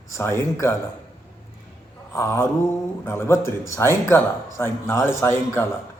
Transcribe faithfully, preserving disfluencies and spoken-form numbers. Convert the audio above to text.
ಸಾಯಂಕಾಲ ಆರು ನಲವತ್ತರಿಂದ ಸಾಯಂಕಾಲ ಸಾಯಂ ನಾಳೆ ಸಾಯಂಕಾಲ.